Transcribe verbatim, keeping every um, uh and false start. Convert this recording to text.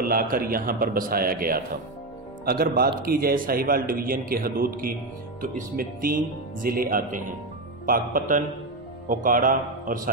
लाकर यहाँ पर बसाया गया था। अगर बात की जाए साहिवाल डिवीज़न के हदूद की तो इसमें तीन ज़िले आते हैं, पाकपतन, ओकाड़ा और।